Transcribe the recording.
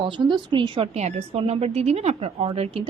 পছন্দ স্ক্রিনশট নিয়ে address, phone number দিয়ে দিবেন, আপনার অর্ডার কিন্তু।